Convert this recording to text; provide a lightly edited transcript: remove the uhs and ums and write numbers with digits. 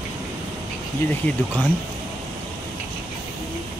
ये देखिए दुकान।